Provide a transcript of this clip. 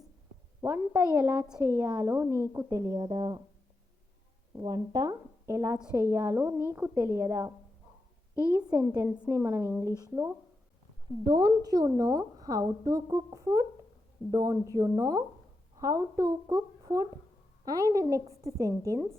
వంట ఎలా చేయాలో నీకు తెలియదా? వంట ఎలా చేయాలో నీకు తెలియదా? ఈ సెంటెన్స్ని మనం ఇంగ్లీష్లో "Don't you know how to cook food? Don't you know how to cook food?" And next sentence.